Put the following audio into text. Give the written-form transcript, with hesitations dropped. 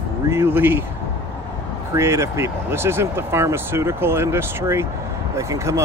Really creative people. This isn't the pharmaceutical industry that can come up.